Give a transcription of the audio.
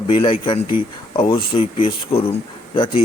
Bell আইকনটি অবশ্যই press করুন, যাতে।